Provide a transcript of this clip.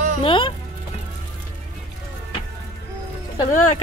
¿No? Saluda.